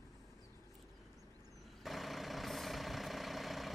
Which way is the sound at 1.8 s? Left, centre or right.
Centre.